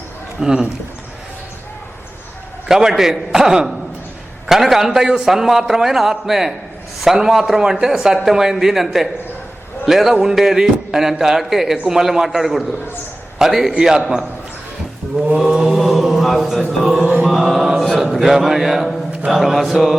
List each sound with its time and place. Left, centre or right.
0.3 s a man's voice: centre
2.6 s a man's voice: centre
13.4 s mantra: centre
13.7 s a man's voice: centre
15.4 s mantra: centre